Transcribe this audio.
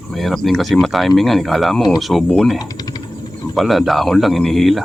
Mahirap din kasi matimingan eh. Kala mo, subo na eh. Yung pala, dahon lang, hinihila.